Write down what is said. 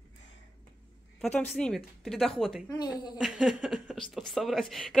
Потом снимет перед охотой. Чтоб собрать.